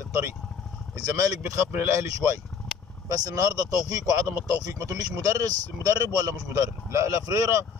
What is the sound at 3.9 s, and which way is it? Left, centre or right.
Speech, right.